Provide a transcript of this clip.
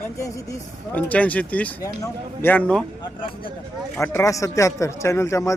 8530. 8530. 92. 92. 1877. 1877. चॅनलच्या.